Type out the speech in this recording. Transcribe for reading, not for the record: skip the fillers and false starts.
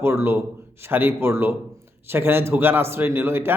পরলো, শাড়ি পরলো, সেখানে ধোকার আশ্রয় নিল, এটা।